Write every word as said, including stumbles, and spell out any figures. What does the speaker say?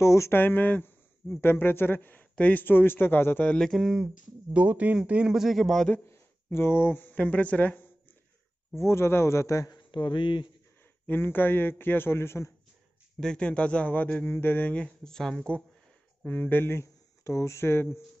तो उस टाइम में टेम्परेचर तेईस चौबीस तक आ जाता है, लेकिन दो तीन तीन बजे के बाद जो टेम्परेचर है वो ज़्यादा हो जाता है। तो अभी इनका ये किया सॉल्यूशन, देखते हैं ताज़ा हवा दे दे देंगे शाम को डेली, तो उससे।